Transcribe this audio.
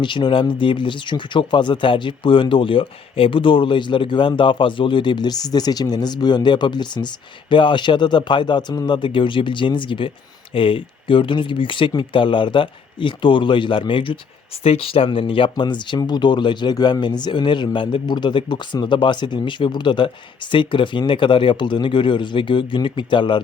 için önemli diyebiliriz. Çünkü çok fazla tercih bu yönde oluyor. Bu doğrulayıcılara güven daha fazla oluyor diyebiliriz. Siz de seçimlerinizi bu yönde yapabilirsiniz. Veya aşağıda da pay dağıtımında da görebileceğiniz gibi gördüğünüz gibi yüksek miktarlarda ilk doğrulayıcılar mevcut. Stake işlemlerini yapmanız için bu doğrulayıcılara güvenmenizi öneririm ben de. Burada da bu kısımda da bahsedilmiş ve burada da stake grafiğinin ne kadar yapıldığını görüyoruz ve günlük miktarlarda.